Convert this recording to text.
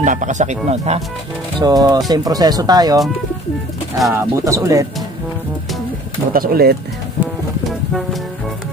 Napakasakit nun, ha? So, same proseso tayo. Butas ulit. Butas ulit.